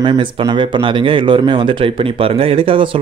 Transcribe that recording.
Miss பண்ணவே பண்ணாதீங்க. எல்லோருமே வந்து ட்ரை பண்ணி பாருங்கள். எதுக்காக